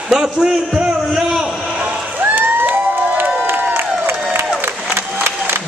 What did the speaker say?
My friend Barry Allen.